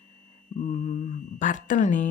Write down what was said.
భర్తల్ని.